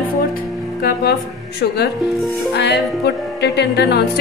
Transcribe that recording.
1/4 cup of sugar. I have put it in the non-stick.